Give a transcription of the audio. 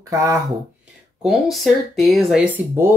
Carro. Com certeza esse